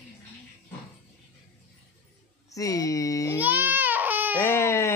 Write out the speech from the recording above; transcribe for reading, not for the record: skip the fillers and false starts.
Si.